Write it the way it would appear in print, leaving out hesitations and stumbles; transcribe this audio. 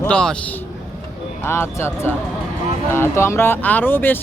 10। আচ্ছা আচ্ছা, তো আমরা আরো বেশ।